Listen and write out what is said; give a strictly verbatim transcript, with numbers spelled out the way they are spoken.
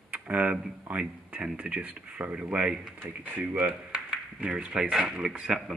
Um, I tend to just throw it away, take it to uh, nearest place that will accept them.